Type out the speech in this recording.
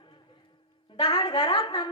दहाड घरात.